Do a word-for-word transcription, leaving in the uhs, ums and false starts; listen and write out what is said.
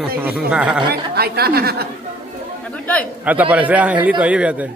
Ahí está. Aquí estoy. Hasta parece Angelito ahí, fíjate.